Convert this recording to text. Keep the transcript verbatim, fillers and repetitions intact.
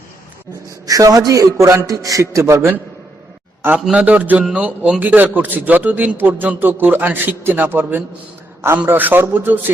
সহজেই এই কোরআনটি শিখতে পারবেন। আপনাদের জন্য অঙ্গীকার করছি, যতদিন পর্যন্ত কোরআন শিখতে না পারবেন আমরা সর্বোচ্চ।